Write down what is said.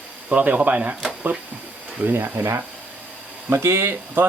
โซลาร์เซลล์เข้าไปนะฮะปึ๊บ ดูที่นี่ฮะเห็นไหมฮะ เมื่อกี้โซลาร์